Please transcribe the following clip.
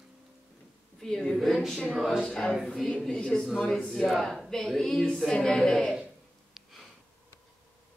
Wir wünschen euch ein friedliches neues Jahr ve iyi seneler.